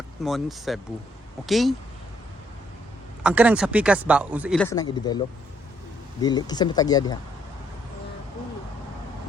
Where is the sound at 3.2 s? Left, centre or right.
Centre.